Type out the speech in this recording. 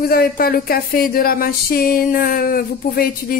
Vous n'avez pas le café de la machine, vous pouvez utiliser.